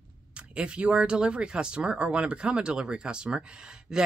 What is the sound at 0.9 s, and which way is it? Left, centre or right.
Speech, centre.